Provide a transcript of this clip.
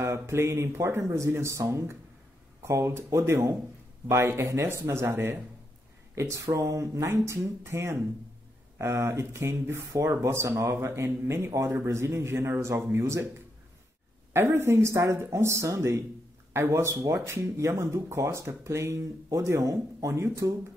Playing an important Brazilian song called Odeon by Ernesto Nazaré. It's from 1910. It came before Bossa Nova and many other Brazilian genres of music. Everything started on Sunday. I was watching Yamandu Costa playing Odeon on YouTube.